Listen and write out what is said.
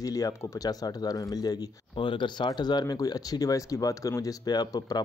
Easily आपको 50-60 हज़ार में मिल जाएगी। और अगर 60,000 में कोई अच्छी डिवाइस की बात करूँ जिस पे आप।